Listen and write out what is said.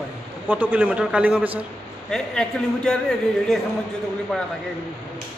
কত কিলোমিটার কালিং হবে sir? 1 kilometre রেডিয়াসের মধ্যে যতগুলি পাড়া থাকে এগুলি।